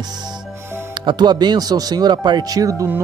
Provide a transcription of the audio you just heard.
A tua bênção, Senhor, a partir do